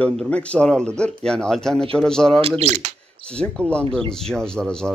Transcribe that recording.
Döndürmek zararlıdır. Yani alternatöre zararlı değil. Sizin kullandığınız cihazlara zararlı.